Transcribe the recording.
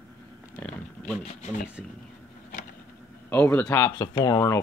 And let me see. Over the top's a 4Runner.